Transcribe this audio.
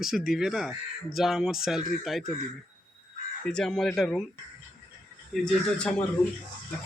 কিছু দিবে না, যা আমার স্যালারি তাই তো দিবে। এই যে আমার এটা রুম, এই যে এটা হচ্ছে আমার রুম।